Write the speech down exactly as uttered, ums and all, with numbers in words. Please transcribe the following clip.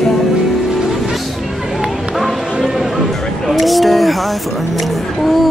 Stay high for a minute.